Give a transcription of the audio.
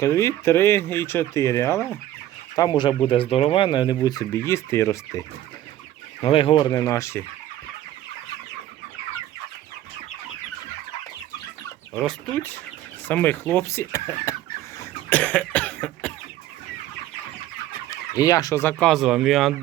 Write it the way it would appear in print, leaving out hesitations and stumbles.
2, 3 і 4, але там уже буде здоровенно, вони будуть собі їсти і рости. Легорни наші ростуть, самі хлопці. І я що заказував, і